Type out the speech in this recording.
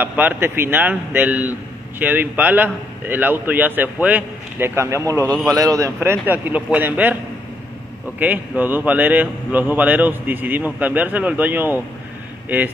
La parte final del Chevy Impala, el auto ya se fue, le cambiamos los dos valeros de enfrente, aquí lo pueden ver. Ok, los dos valeros decidimos cambiárselo, el dueño.